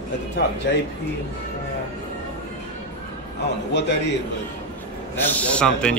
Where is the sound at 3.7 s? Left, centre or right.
Left.